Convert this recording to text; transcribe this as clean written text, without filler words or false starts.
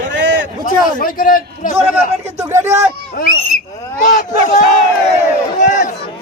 বুঝছেন? জোরে মারবেন কিন্তু, রেডি?